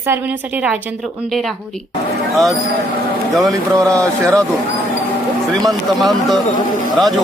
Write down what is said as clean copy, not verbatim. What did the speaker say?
SRB न्यूजसाठी राजेंद्र उंडे, राहुरी. आज देवळाली प्रवरा शहरातून श्रीमंत महंत राज.